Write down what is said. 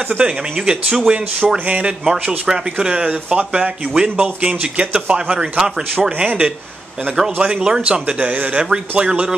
That's the thing. I mean, you get 2 wins shorthanded. Marshall Scrappy could have fought back. You win both games. You get to 500 in conference shorthanded. And the girls, I think, learned something today, that every player literally